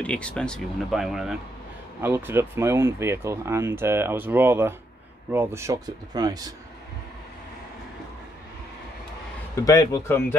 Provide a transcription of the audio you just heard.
Pretty expensive if you want to buy one of them. I looked it up for my own vehicle and I was rather, rather shocked at the price. The bed will come